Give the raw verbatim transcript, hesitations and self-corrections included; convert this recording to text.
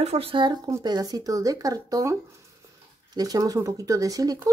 Reforzar con pedacitos de cartón. Le echamos un poquito de silicona.